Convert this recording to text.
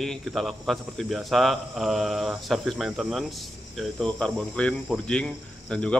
Kita lakukan seperti biasa service maintenance, yaitu carbon clean, purging, dan juga